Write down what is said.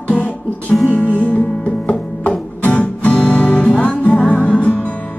元気。